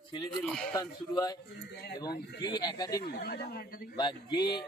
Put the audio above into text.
ছেলেদের উত্থান শুরু হয় এবং যে একাডেমি বা যে